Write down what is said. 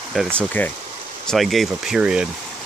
that it's okay. So I gave a period.